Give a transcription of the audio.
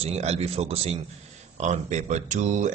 I'll be focusing on paper 2.